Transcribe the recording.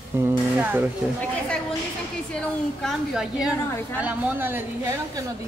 Pero es que... Es que según dicen que hicieron un cambio ayer, a la mona le dijeron que nos